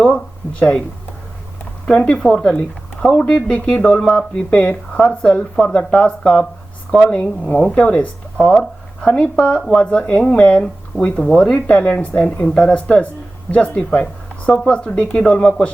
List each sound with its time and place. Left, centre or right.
1.9 s speech: centre
9.6 s speech: centre
9.8 s speech: centre